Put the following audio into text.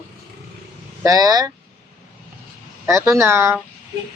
Te? Eto na.